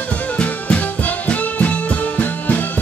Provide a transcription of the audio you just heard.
(no speech)